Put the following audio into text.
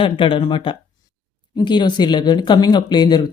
అంటాడనమాట. ఇంక ఈరోజు సీరియల్ కమింగ్ అప్లో ఏం జరుగుతుంది?